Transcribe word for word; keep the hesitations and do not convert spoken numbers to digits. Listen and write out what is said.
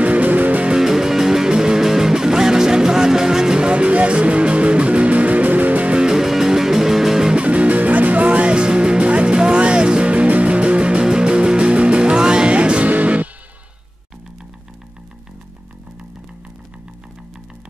Bayerischen Deutsch und einzig überhaupt nicht. Eins für euch! Eins für euch! Für euch!